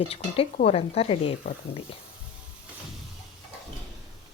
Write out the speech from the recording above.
తెచ్చుకుంటే కూర అంతా రెడీ అయిపోతుంది.